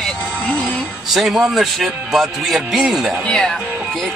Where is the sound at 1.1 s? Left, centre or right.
Centre.